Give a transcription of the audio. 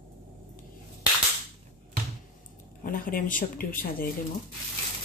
OLA করে আমি সবটিও সাজাই দেবো।